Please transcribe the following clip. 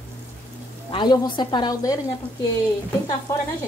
Aí eu vou separar o dele, né? Porque quem tá fora, né, gente?